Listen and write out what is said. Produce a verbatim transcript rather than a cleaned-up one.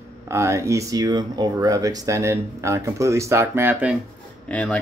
Uh, E C U over rev extended, uh, completely stock mapping, and like